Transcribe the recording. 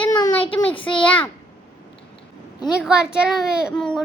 നന്നായിട്ട് മിക്സ് ചെയ്യാം. ഇനി കുറച്ചേരം.